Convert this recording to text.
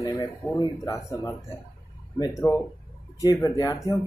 में पूरी तरह समर्थ है। मित्रों, ये विद्यार्थियों।